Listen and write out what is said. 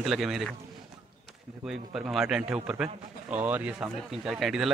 लगे हुए हैं। देखो देखो एक ऊपर में हमारा टेंट है ऊपर पे, और ये सामने 3-4 टेंट इधर।